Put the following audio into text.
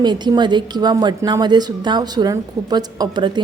मेथीमध्ये किंवा मटणामध्ये सुद्धा सुरण खूपच अप्रतिम.